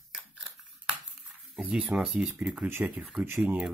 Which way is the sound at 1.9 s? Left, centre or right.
Centre.